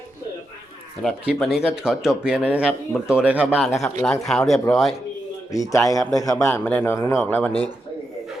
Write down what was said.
สำหรับคลิปวันนี้ก็ขอจบเพียงนี้นะครับบนโตได้เข้าบ้านแล้วครับ ล้างเท้าเรียบร้อย ดีใจครับได้เข้าบ้านไม่ได้นอนข้างนอกแล้ววันนี้